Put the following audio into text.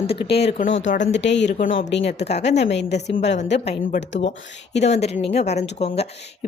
வந்துக்கிட்டே இருக்கணும், தொடர்ந்துகிட்டே இருக்கணும் அப்படிங்கிறதுக்காக நம்ம இந்த சிம்பலை வந்து பயன்படுத்துவோம். இதை வந்துட்டு நீங்கள் வரைஞ்சிக்கோங்க.